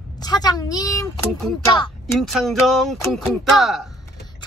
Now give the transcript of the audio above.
차장님 쿵쿵따. 임창정 쿵쿵따.